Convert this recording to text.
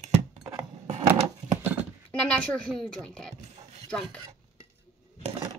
And I'm not sure who drank it. Drunk.